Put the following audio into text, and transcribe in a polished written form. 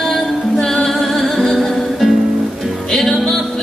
Era más.